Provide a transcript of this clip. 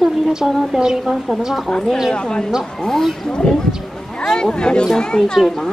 とミルクを飲んでおりましたのがお姉さんの桜浜です。おっとりとしていて。